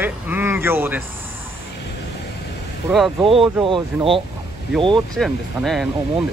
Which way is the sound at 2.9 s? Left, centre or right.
Centre.